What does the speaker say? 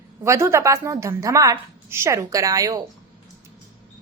વધુ તપાસનો ધમધમાટ શરૂ કરાયો.